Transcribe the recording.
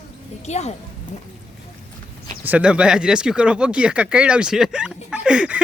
ये क्या है? સદામભાઈ આજ રેસ્ક્યુ કરવા પોકી કઈડ આવશે.